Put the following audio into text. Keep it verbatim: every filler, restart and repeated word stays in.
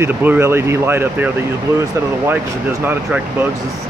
See the blue L E D light up there. They use blue instead of the white because it does not attract bugs.